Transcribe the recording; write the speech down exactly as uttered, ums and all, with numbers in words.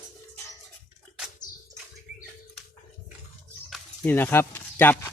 นี่นะครับ จับ